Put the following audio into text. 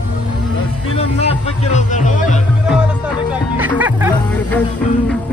سپینم ناک پکې راځړولی.